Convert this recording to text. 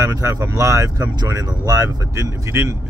Time and time. If I'm live, come join in the live. If you didn't.